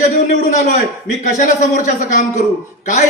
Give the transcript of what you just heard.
देऊन निवडून आलोय, मी कशाला समोरच्याचं काम करू? काय?